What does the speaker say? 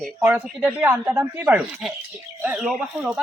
সৰস্বতী দেৱীৰ আন এটা নাম কি বাৰু? ৰ'বা ৰ'বা।